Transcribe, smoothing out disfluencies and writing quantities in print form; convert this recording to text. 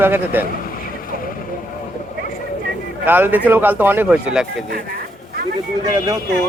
প্যাকেটে দেন। কাল দিয়েছিল, কাল তো অনেক হয়েছিল 1 কেজি। দুই জায়গা যেহেতু।